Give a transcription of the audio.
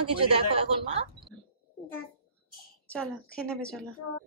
কিছু দেখো এখন মা, চলো খেয়ে নেবে, চলো।